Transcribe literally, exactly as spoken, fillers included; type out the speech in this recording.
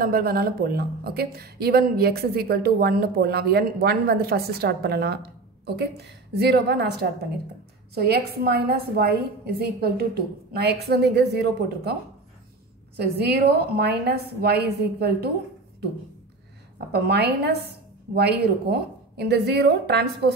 Number வேணாலும் போடலாம். Okay, even x is equal to ஒன்னு போடலாம். என் ஒன் வந்து ஃபஸ்ட்டு ஸ்டார்ட் பண்ணலாம். ஓகே, ஜீரோவாக நான் ஸ்டார்ட் பண்ணியிருக்கேன். So x minus y is equal to two. நான் எக்ஸ் வந்து இங்கே ஜீரோ போட்டிருக்கோம். So zero minus y is equal to two. அப்போ மைனஸ் ஒய் இருக்கும். இந்த ஜீரோ டிரான்ஸ்போஸ்.